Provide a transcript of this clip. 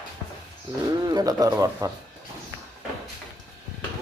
এটা তো আর বাটপার।